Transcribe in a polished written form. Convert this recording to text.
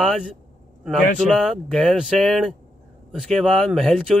आज नागचुला, गैरसैंण, उसके बाद महलचुली।